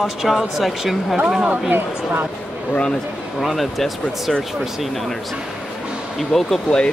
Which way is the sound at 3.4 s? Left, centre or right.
Centre.